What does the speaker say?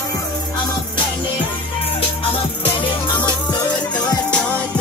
I'm a bandit. I'm a bandit. I'ma do it, do it, do it.